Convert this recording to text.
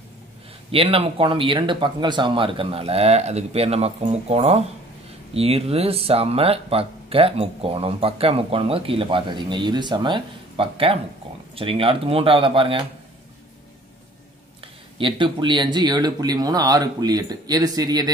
என்ன முக்கோணம்? இரண்டு பக்கங்கள் சமமா இருக்கிறதுனால அதுக்கு பேர் என்ன முக்கோணம்? இரு சம பக்க முக்கோணம். பக்க முக்கோணம் போது கீழே பார்த்துறீங்க, இரு சம பக்க முக்கோணம். சரிங்களா? அடுத்து மூன்றாவதா பாருங்க, 8.5, 7.3, 6.8 எது சிறியது?